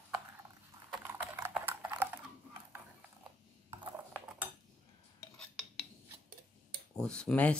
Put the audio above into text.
उसमें।